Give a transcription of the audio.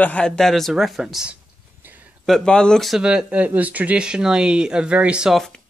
I had that as a reference. But by the looks of it, it was traditionally a very soft